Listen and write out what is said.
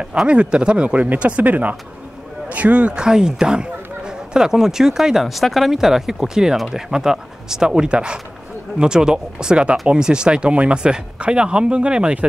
雨降ったら多分これめっちゃ滑るな。急階段。ただこの急階段下から見たら結構綺麗なので、また下降りたら後ほど姿お見せしたいと思います。階段半分ぐらいまで来た。